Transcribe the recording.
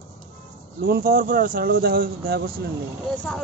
Loan পাওয়ার পর আর স্যারের লগে দেখা করছিলেন নি? স্যার।